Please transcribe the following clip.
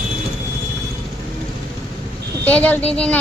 Tejal દીદીના.